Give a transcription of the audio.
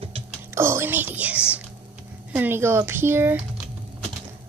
Oh, we made it, yes. Then we go up here.